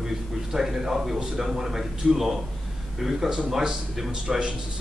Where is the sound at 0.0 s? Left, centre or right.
Centre.